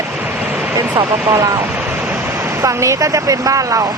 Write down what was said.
เป็นสปปลาว ฝั่งนี้ก็จะเป็นบ้านเรา